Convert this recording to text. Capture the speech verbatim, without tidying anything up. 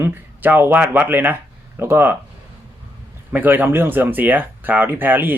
เจ้าวาดวัดเลยนะ แล้วก็ ไม่เคยทำเรื่องเสื่อมเสีย ข่าวที่แพรรี่